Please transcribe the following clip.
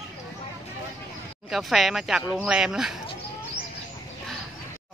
กาแฟมาจากโรงแรมแล้ว